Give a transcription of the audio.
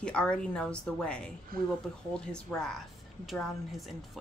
He already knows the way. We will behold his wrath, drown in his influence.